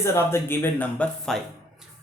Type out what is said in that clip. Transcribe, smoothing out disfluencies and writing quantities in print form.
Of the given number 5.